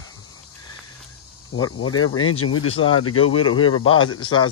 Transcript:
Whatever engine we decide to go with, or whoever buys it decides